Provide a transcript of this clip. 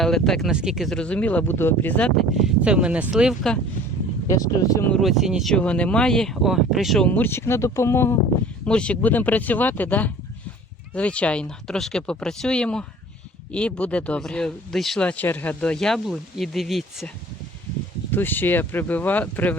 Але так, наскільки зрозуміла, буду обрізати. Це в мене сливка. Я ж кажу, в цьому році нічого немає. О, прийшов Мурчик на допомогу. Мурчик, будемо працювати, да? Звичайно, трошки попрацюємо і буде добре. Дійшла черга до яблунь і дивіться, ту, що я.